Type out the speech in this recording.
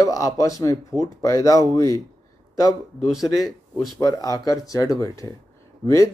आपस में फूट पैदा हुई तब दूसरे उस पर आकर चढ़ बैठे। वे।